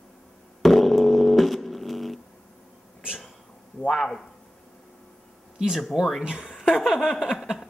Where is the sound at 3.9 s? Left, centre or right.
Centre.